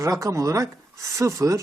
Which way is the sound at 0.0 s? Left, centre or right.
Right.